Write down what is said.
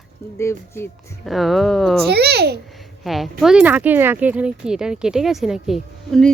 দেবজিৎ। ও ছেলে। হ্যাঁ, বৌদি নাকে নাকে এখানে কি এটা কেটে গেছে নাকি? উনি।